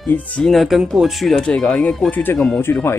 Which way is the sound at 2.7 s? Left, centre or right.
Left.